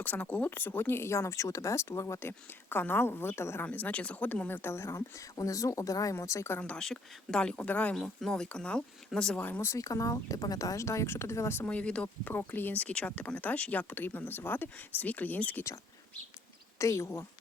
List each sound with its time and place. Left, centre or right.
0.0 s speech: left
3.7 s speech: centre; by 6.6 s left
6.6 s speech: centre
7.9 s speech: centre
9.4 s speech: left
9.7 s speech: left
11.6 s speech: centre
12.0 s speech: left
16.7 s speech: left